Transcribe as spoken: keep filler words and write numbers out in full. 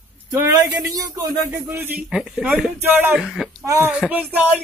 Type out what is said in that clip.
छोड़ा के नहीं है कौन के गुरुजी, हम छोड़ा। हाँ बस।